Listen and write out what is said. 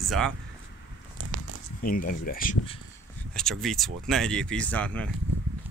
Pizzát. Minden üres. Ez csak vicc volt, ne egyél pizzát, mert.